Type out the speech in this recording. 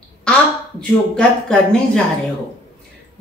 आप जो गत करने जा रहे हो।